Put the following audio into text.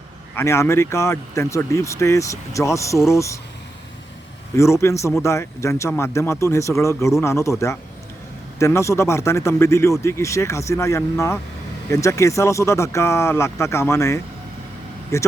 आणि अमेरिका, त्यांचं deep state, George Soros, European समुदाय ज्यांच्या माध्यमातून हे सगळं घडून आणत होत्या, त्यांनासुद्धा भारताने तंबी दिली होती की शेख हसीना यांना, यांच्या केसालासुद्धा धक्का लागता कामा नये. याच्या.